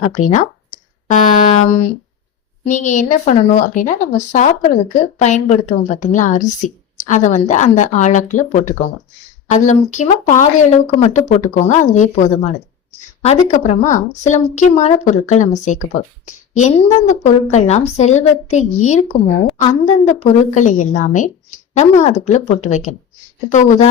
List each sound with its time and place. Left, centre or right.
1.0 s speech: left